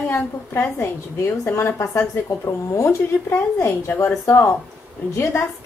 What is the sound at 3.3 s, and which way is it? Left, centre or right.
Speech, left.